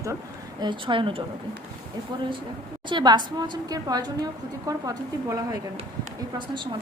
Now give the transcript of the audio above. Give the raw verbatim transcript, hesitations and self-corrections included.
ছয় অণু জলকে। এরপর রয়েছে দেখো যে বাষ্পমোচনকে প্রয়োজনীয় ক্ষতিকর পদ্ধতি বলা হয় কেন? এই প্রশ্নের সমাধান।